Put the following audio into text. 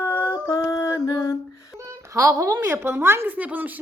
Babanın. Hav havı mı yapalım? Hangisini yapalım şimdi?